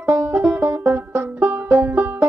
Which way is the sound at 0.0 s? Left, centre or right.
Right.